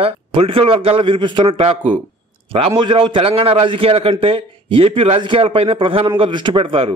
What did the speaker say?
Political వర్గాల్లో వినిపిస్తున్న talk. Ramoji Rao Telangana రాజకీయాల కంటే ఏపీ రాజకీయాలపైనే ప్రధానంగా దృష్టి పెడతారు.